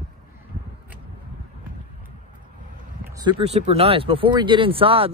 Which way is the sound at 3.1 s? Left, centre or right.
Centre.